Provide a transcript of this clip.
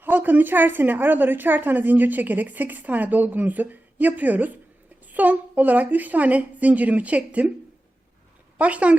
Halkanın içerisine aralara üçer tane zincir çekerek 8 tane dolgumuzu yapıyoruz. Son olarak 3 tane zincirimi çektim. Başlangıç.